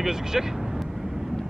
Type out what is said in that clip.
Gözükecek.